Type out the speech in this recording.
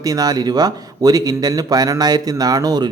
4 രൂപ, ഒരു കിൻഡലിന് 18,400.